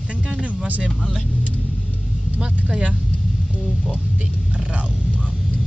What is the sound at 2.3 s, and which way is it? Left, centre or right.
Speech, centre.